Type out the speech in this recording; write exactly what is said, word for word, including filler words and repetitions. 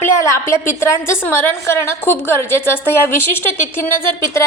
आपल्याला आपल्या पितरांचं स्मरण करणं खूप गरजेचं असतं. या विशिष्ट तिथींना जर पितरां